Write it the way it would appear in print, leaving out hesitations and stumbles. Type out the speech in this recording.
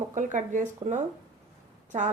ముక్కలు కట్ చేసుకున్నాం. చాలా.